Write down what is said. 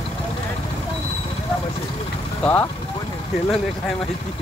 का केलं नाही काय माहिती.